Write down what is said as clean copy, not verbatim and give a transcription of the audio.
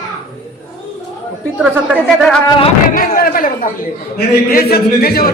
पितृसत्ताक तर आपल्या नाही, नाही, एक मिनिट. त्याच्यावर.